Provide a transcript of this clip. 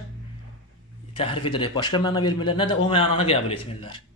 Təhrif edərək başqa məna vermirlər, nə də o mənanı qəbul etmirlər.